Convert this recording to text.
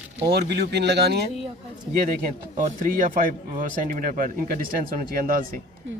और blue pin लगानी है, ये देखें, और 3 या 5 सेंटीमीटर पर इनका डिस्टेंस होना चाहिए अंदाज से।